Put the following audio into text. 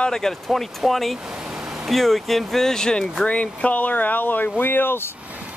I got a 2020 Buick Envision, green color, alloy wheels.